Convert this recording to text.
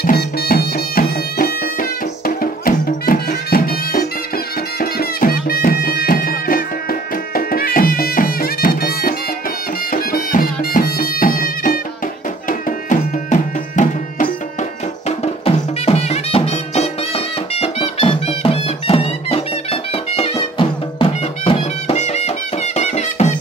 (no speech)